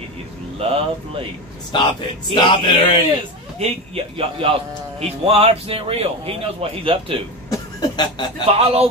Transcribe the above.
It is lovely. Stop it. Stop it already. Y'all, he's 100% real. He knows what he's up to. Follow.